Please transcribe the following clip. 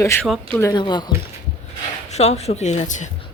সব তুলে নেবো এখন, সব শুকিয়ে গেছে।